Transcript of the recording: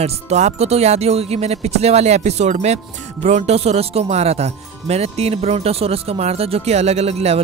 तो आपको तो याद ही होगा कि मैंने पिछले वाले एपिसोड में ब्रोंटोसोरस को मारा था। मैंने 3 ब्रोंटोसोरस को मारा था जो कि अलग अलग लेवल।